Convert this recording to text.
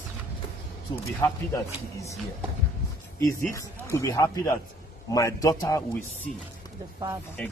To be happy that he is here? Is it to be happy that my daughter will see the father?